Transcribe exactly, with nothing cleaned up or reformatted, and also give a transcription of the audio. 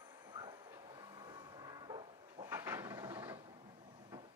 (no speech)